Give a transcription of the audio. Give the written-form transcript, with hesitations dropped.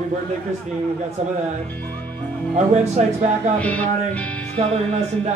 Birthday, Christine. We got some of that. Our website's back up and running. Coloringlesson.